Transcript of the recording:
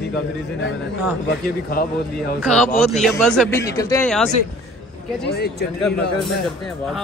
काफी रीजनेबल है। हाँ। बाकी अभी खा बहुत लिया, खा बहुत लिया, बस अभी निकलते हैं यहाँ से। क्या चीज़? में चलते हैं।